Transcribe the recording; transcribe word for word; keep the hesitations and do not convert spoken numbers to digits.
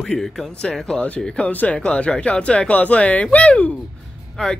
Here comes Santa Claus, here comes Santa Claus, right down Santa Claus Lane. Woo! All right.